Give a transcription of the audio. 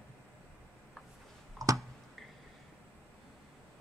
(no speech)